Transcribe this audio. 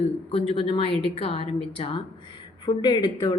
கொஞ்சம் கொஞ்சமாக எடுக்க ஆரம்பித்தா, ஃபுட்டு எடுத்த.